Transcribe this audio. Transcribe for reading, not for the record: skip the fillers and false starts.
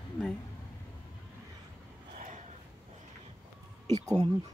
Né? E come.